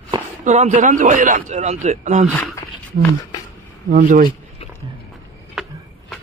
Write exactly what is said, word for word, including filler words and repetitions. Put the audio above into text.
आराम से आराम से भाई, आराम से आराम से आराम से आराम से भाई।